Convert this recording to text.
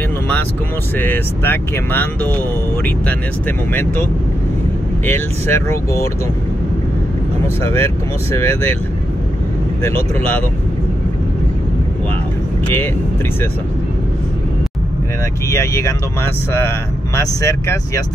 Miren nomás cómo se está quemando ahorita en este momento el Cerro Gordo. Vamos a ver cómo se ve del otro lado. Wow, qué tristeza. Miren, aquí ya llegando más cerca, ya está.